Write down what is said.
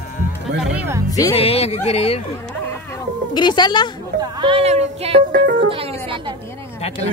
Hasta arriba. Sí, ella que quiere ir. ¿Griselda? Ah, la Griselda.